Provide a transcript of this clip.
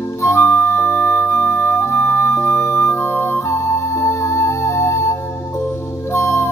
(no speech)